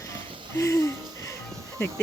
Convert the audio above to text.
เ